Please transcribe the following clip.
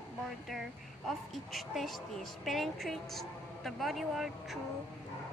Border of each testis, penetrates the body wall through.